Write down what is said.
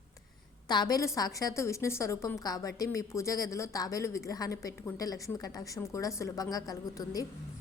తాబేలు సాక్షాత్తు విష్ణు స్వరూపం కాబట్టి మీ పూజ గదిలో తాబేలు విగ్రహాన్ని పెట్టుకుంటే లక్ష్మీ కటాక్షం కూడా సులభంగా కలుగుతుంది.